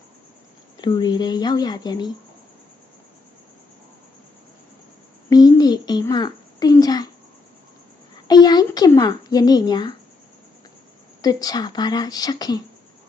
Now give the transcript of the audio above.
လူတွေထဲရောက်ရပြန်ပြီ။မီးနေအိမ်မှတင်းချိုင်းအရိုင်းခင်မှယနေ့များတွချဘာရရှက်ခင်။